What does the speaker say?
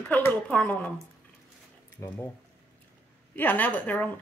Put a little parm on them. A little more? Yeah, now that they're on the